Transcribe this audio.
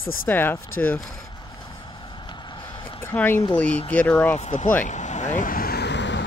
The staff to kindly get her off the plane, right?